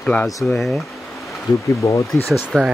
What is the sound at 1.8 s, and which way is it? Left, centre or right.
Speech, left.